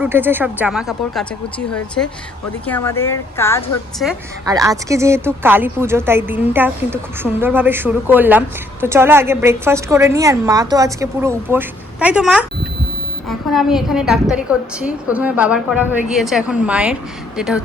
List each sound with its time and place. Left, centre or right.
0.0 s a woman's voice: centre
2.6 s speech: centre
4.0 s a woman's voice: centre